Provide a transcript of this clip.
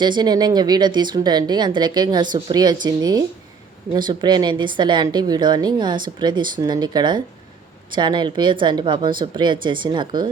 వచ్చేసి నేను ఇంకా వీడియో తీసుకుంటానండి. అంత లెక్క ఇంకా సుప్రియ వచ్చింది. ఇంకా సుప్రియ నేను తీస్తలే అంటే వీడియో అని ఇంకా సుప్రియ తీస్తుందండి. ఇక్కడ చాలా హెల్ప్ చేస్తుంది పాపం సుప్రియ వచ్చేసి నాకు.